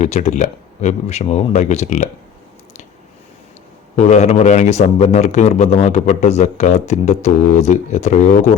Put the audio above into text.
വെച്ചിട്ടില്ല, വിഷമവും ഉണ്ടാക്കി വെച്ചിട്ടില്ല. ഉദാഹരണം പറയുകയാണെങ്കിൽ സമ്പന്നർക്ക് നിർബന്ധമാക്കപ്പെട്ട സക്കാത്തിന്റെ തോത് എത്രയോ.